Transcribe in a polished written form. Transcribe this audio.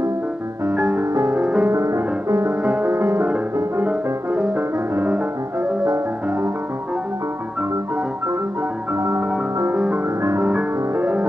(no speech)